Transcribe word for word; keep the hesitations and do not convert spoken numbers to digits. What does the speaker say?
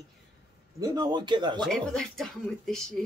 No, no, I get that as well. Whatever they've done with this year.